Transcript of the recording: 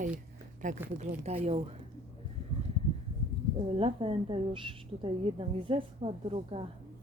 Tak wyglądają lawenda już tutaj jedna mi zeschła, druga.